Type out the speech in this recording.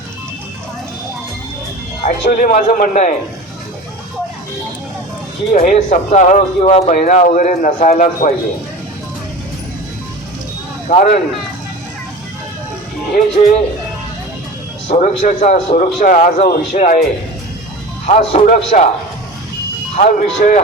Actually माझं म्हणणं आहे की हे सप्ताह किंवा महिना वगैरे नसायलाच पाहिजे, कारण हे जे सुरक्षा हा जो विषय आहे, हा सुरक्षा हा विषय.